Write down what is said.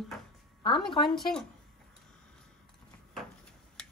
Varme grønne ting.